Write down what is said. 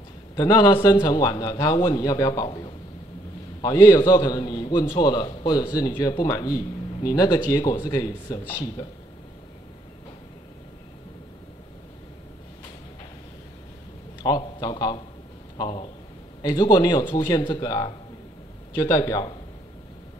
等到它生成完了，它问你要不要保留。好，因为有时候可能你问错了，或者是你觉得不满意，你那个结果是可以舍弃的。好，糟糕，好，如果你有出现这个啊，就代表。